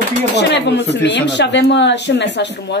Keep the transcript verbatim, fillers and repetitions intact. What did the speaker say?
Și noi vă mulțumim și avem uh, și un mesaj frumos.